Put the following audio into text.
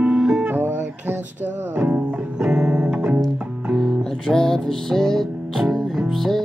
Oh, I can't stop. A driver said to himself.